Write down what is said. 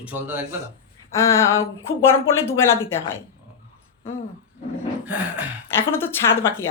জল দাও একবেলা? খুব গরম পড়লে দুবেলা দিতে হয়। হুম। এখনও তো ছাদ বাকি।